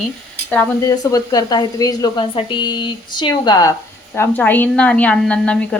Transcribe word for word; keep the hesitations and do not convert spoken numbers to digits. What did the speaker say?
तर आपण त्याच्यासोबत करत आहेत व्हेज लोकांसाठी शेवगा. तर आमच्या आईंना आणि अण्णांना मी करत.